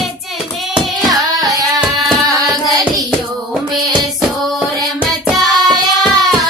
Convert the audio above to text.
बेचने आया, गलियों में शोर मचाया।